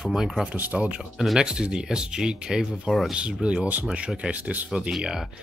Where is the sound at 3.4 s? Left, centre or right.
Right.